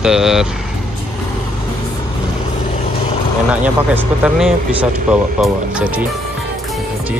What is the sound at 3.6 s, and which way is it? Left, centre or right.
Speech, centre.